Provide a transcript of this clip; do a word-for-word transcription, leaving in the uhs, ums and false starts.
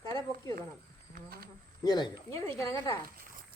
തല പൊക്കി വെക്കണം. ഇങ്ങനെ നിൽക്കണം. ഇങ്ങനെ നിൽക്കണം കേട്ടാ.